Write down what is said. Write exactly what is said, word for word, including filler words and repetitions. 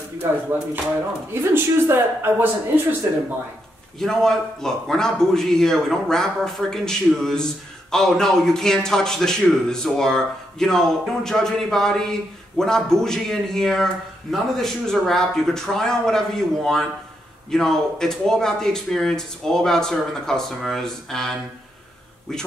You guys let me try it on. Even shoes that I wasn't interested in buying. You know what? Look, we're not bougie here. We don't wrap our freaking shoes. Oh, no, you can't touch the shoes. Or, you know, don't judge anybody. We're not bougie in here. None of the shoes are wrapped. You could try on whatever you want. You know, it's all about the experience. It's all about serving the customers. And we try.